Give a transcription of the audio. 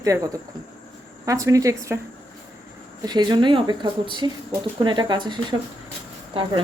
আর কতক্ষণ, 5 minute extra. তো সেই জন্যই অপেক্ষা করছি কতক্ষণ এটা কাঁচা শেষ হোক, তারপরে।